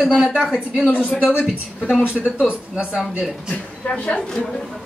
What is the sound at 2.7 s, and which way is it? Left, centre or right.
Speech, centre.